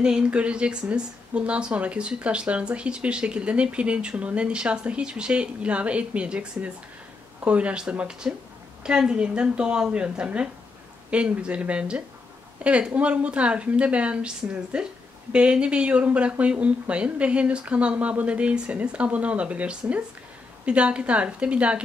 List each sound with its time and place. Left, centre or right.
0.0 s speech: right